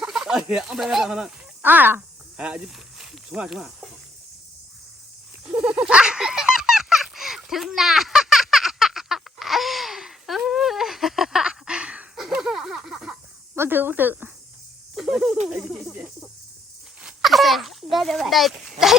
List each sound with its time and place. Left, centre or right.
0.1 s speech: centre
1.6 s speech: right
2.4 s speech: centre
5.5 s goat: right
5.8 s a sound: centre
13.6 s speech: right
14.9 s a sound: centre
17.2 s a child's voice: centre